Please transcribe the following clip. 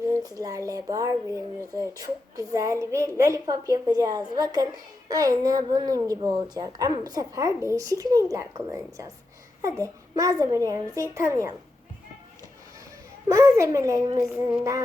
Bugün sizlerle Barbie'mize çok güzel bir lollipop yapacağız. Bakın, aynı bunun gibi olacak. Ama bu sefer değişik renkler kullanacağız. Hadi malzemelerimizi tanıyalım. Malzemelerimizden